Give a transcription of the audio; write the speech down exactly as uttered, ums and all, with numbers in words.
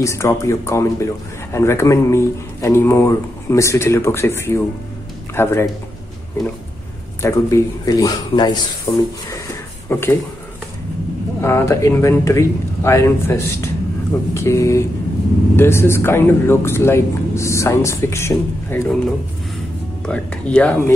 Drop your comment below and recommend me any more mystery thriller books if you have read. You know, that would be really nice for me. Okay, uh, the Inventory, Iron Fist. Okay, this is kind of looks like science fiction, I don't know, but yeah,